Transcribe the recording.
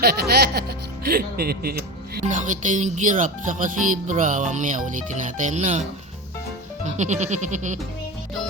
Nakita yung giraffe sa zebra. Mamaya ulitin natin na.